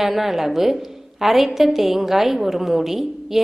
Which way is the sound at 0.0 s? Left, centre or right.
Centre.